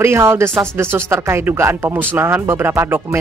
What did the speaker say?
Perihal desas-desus terkait dugaan pemusnahan beberapa dokumen.